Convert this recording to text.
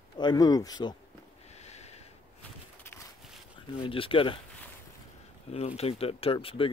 I move, so I just gotta, I don't think that tarp's big